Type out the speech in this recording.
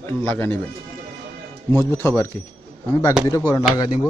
লাগিয়ে নেবেন, মজবুত হবে আর কি। আমি বাকি দুটো পরে লাগাই দিব।